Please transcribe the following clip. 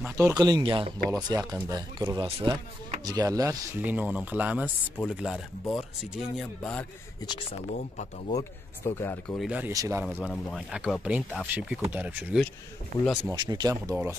Motor qilingan, xudo xohlasa yaqinda ko'raverasizlar. Jigarlar, linonim qilamiz, poliklari bor, сиденье bar, ichki salon, потолок, стойка lari ko'ringlar, eshiklarimiz mana bunaqa akvaprint, обшивка, ko'tarib tushirgich. Xullas, mashina ukam, xudo xohlasa.